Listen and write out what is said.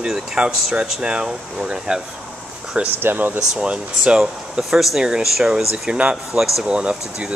Do the couch stretch now. We're going to have Chris demo this one. So the first thing we're going to show is if you're not flexible enough to do